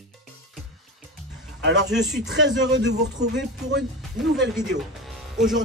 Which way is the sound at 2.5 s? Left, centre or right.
Right.